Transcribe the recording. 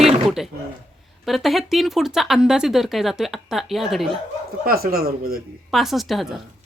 1.5 फूट आहे. बरं, आता ह्या 3 फूटचा अंदाजे दर काय जातोय आत्ता या घडीला? तर 65,000 रुपये जाते. 65,000.